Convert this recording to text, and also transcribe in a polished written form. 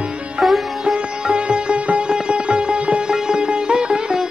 (no speech)